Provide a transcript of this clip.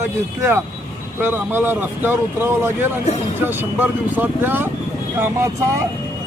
घेतल्या तर आम्हाला रस्त्यावर उतरावं लागेल आणि तुमच्या 100 दिवसातल्या कामाचा.